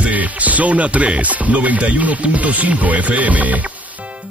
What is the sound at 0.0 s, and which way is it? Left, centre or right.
Music, right.